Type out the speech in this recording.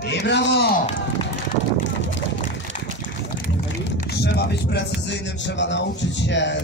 I brawo! Trzeba być precyzyjnym, trzeba nauczyć się.